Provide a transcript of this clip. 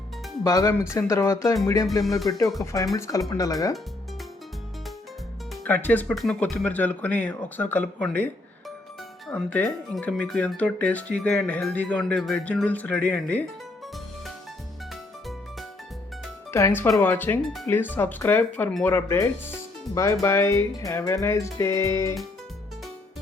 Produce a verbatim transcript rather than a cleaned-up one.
బాగా మిక్స్ అయిన తర్వాత మీడియం ఫ్లేమ్లో పెట్టి ఒక ఫైవ్ మినిట్స్ కలపండి. అలాగా కట్ చేసి పెట్టుకున్న కొత్తిమీర చల్లుకొని ఒకసారి కలుపుకోండి. అంతే, ఇంకా మీకు ఎంతో టేస్టీగా అండ్ హెల్తీగా ఉండే veg noodles ready అండి. Thanks for watching. Please subscribe for more updates. Bye bye. Have a nice day.